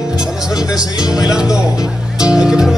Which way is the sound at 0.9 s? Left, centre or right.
Left.